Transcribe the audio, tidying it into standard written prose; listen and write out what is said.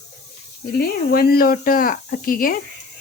ಇಲ್ಲಿ ಒಂದು ಲೋಟ ಅಕ್ಕಿಗೆ.